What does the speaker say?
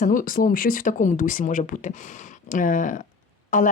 Ну, словом, щось в такому дусі може бути. Але